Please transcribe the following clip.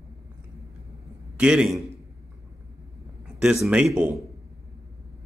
Getting this maple.